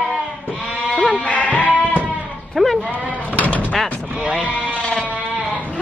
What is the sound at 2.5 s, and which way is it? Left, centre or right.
Sheep, centre.